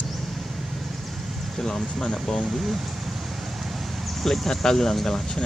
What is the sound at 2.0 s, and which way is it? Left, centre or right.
Speech, left.